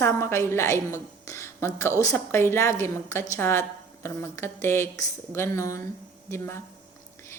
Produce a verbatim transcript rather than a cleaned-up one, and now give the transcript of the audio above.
Kayo la ay mag, magkausap kayo lagi, magka-chat, or magka-text, ganon, di ba?